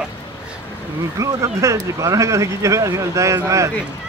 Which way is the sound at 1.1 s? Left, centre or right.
Right.